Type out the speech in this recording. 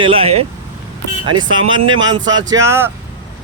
आहे आणि सामान्य माणसाच्या.